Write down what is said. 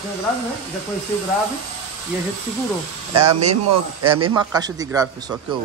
Tem o grave, né? Já conheci o grave e a gente segurou. É a mesma caixa de grave, pessoal, que eu